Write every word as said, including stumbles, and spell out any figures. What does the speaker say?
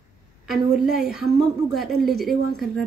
Ani wallaahi hammam dhugaadhallee jedhee waan kanarraa.